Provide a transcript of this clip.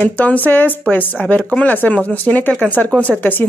Entonces, pues, a ver, ¿cómo lo hacemos? Nos tiene que alcanzar con 700.